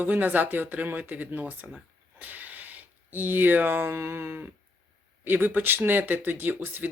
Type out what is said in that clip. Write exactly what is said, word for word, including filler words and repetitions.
Ви назад і отримуєте в відносинах. І, ем, і ви почнете тоді усвідомлювати,